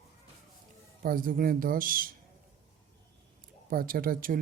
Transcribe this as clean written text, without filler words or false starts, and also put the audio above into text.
5 দুগুণে 10, 5 আটা 40।